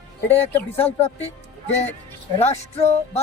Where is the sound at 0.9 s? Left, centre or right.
Left.